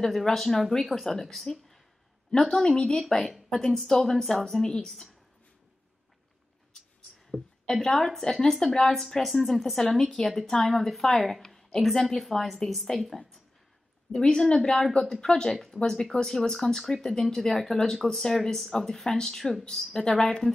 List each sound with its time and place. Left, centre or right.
0.0 s a woman's voice: centre
7.6 s speech: centre
8.9 s speech: centre
11.4 s a sound: centre
11.9 s speech: centre
14.1 s speech: centre